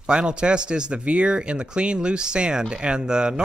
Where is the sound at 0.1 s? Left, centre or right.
Right.